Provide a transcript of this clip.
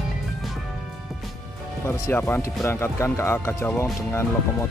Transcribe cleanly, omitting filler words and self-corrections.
Persiapan diberangkatkan KA Gajah Wong dengan lokomotif.